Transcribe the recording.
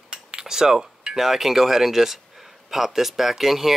So now I can go ahead and just pop this back in here.